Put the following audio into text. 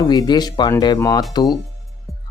V Deshpande ಮಾತು.